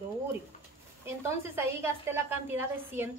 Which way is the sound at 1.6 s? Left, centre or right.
Centre.